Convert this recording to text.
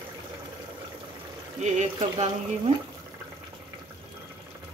ये 1 कप डालूंगी मैं।